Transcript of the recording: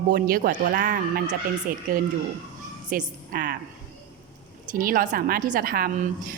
บนเยอะกว่าตัวล่าง มันจะเป็นเศษเกินอยู่เศษ ทีนี้เราสามารถที่จะทำ